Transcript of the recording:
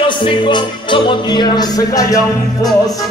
Hocico como quien se cae a un pozo.